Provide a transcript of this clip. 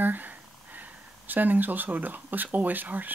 Sanding is also always the hardest.